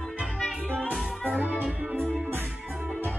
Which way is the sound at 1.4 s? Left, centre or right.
Right.